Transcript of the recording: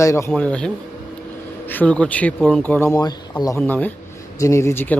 রহমান রহিম। শুরু করছি পূরণ করুণাময় আল্লাহর নামে, যিনি রিজিকের।